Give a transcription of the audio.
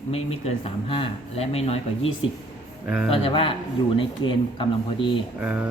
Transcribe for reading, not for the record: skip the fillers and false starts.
ไม่เกิน 35 และไม่น้อยกว่า 20 ก็จะว่าอยู่ในเกณฑ์กำลังพอดี